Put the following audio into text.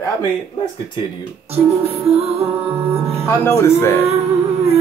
I mean, let's continue. I noticed that.